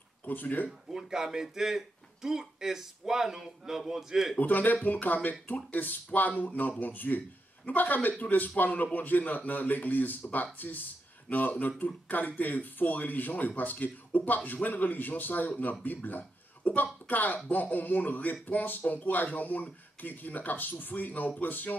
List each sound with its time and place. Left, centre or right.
0.2 s speech: left
0.9 s speech: centre
4.4 s a man's voice: left